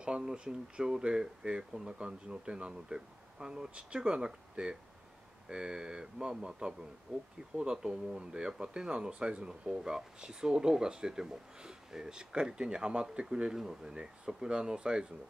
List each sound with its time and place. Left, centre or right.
0.0 s speech: centre